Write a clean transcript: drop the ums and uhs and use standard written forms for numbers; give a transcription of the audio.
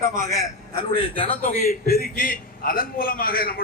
தன்னுடைய ஜனத்தொகையை பெருக்கி அதன் மூலமாக.